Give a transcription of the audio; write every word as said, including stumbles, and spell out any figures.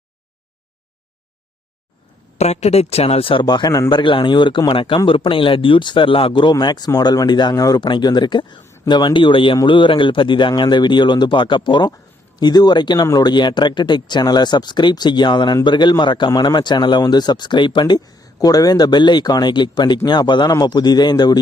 Tractor Tech channel சார்பாக நண்பர்கள் அனைவருக்கும் வணக்கம். விற்பனையில் டியூட்ஸ் ஃபேர்லா agro maths model வண்டி தாங்க விற்பனைக்கு வந்திருக்கு. இந்த வண்டியுடைய முழு விவரங்கள் பற்றி தாங்க இந்த வீடியோவில் வந்து பார்க்க போகிறோம். இது வரைக்கும் நம்மளுடைய டிராக்டர்டெக் சேனலை சப்ஸ்கிரைப் செய்யாத நண்பர்கள் மறக்காம நம்ம சேனலை வந்து சப்ஸ்கிரைப் பண்ணி கூடவே இந்த பெல் ஐக்கானை கிளிக் பண்ணிக்கங்க. அப்போ தான் நம்ம புதிதாக இந்த வீடியோ.